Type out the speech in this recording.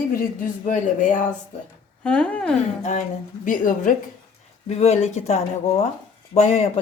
Biri düz böyle beyazdı. Ha. Aynen. Bir ıbrık, bir böyle iki tane kova. Banyo yapacak.